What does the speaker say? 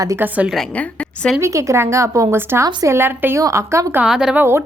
ராதிகா சொல்றாங்க. செல்வி கேட்குறாங்க, அப்போ உங்க ஸ்டாஃப்ஸ் எல்லார்ட்டையும் அக்காவுக்கு ஆதரவா ஓட்